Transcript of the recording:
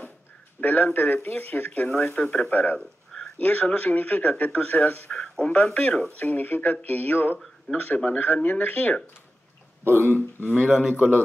Delante de ti si es que no estoy preparado. Y eso no significa que tú seas un vampiro, significa que yo no sé manejar mi energía. Pues mira, Nicolás.